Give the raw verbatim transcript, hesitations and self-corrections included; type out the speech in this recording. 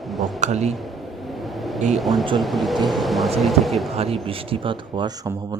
বকখালি এই অঞ্চলগুলিতে মাঝারি থেকে ভারী বৃষ্টিপাত হওয়ার সম্ভাবনা।